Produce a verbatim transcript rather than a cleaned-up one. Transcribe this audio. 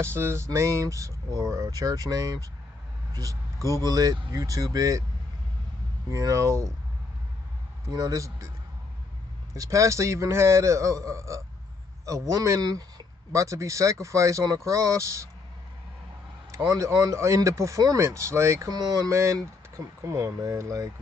Pastors' names or, or church names. Just Google it, YouTube it. You know, you know this. This pastor even had a, a, a, a woman about to be sacrificed on a cross on, on in the performance. Like, come on, man. Come, come on, man. Like,